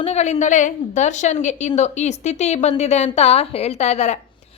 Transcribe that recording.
ಗುಣಗಳಿಂದಲೇ ದರ್ಶನ್ಗೆ ಇಂದು ಈ ಸ್ಥಿತಿ ಬಂದಿದೆ ಅಂತ ಹೇಳ್ತಾ ಇದ್ದಾರೆ.